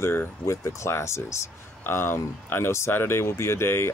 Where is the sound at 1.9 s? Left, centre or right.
Left.